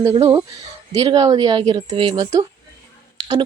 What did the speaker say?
ದೀರ್ಘಾವಧಿಯಾಗಿರುತ್ತವೆ ಮತ್ತು.